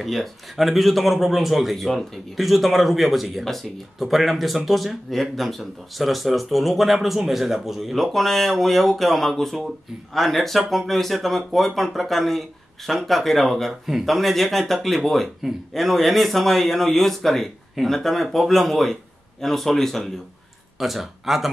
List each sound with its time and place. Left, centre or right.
0.0 s a man's voice: centre
20.8 s a man's voice: centre